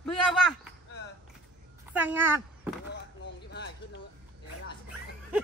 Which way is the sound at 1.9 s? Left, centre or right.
Centre.